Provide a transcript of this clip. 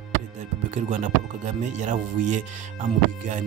Perezida wa Repubulika y'u Rwanda Paul Kagame yaravuye mu biganiro.